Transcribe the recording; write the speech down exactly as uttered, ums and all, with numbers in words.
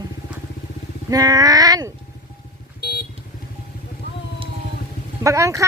นั่น บักอังค